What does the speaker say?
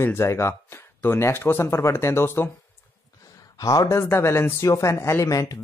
मिल जाएगा। तो next question पर बढ़ते हैं दोस्तों। How does the valency of an element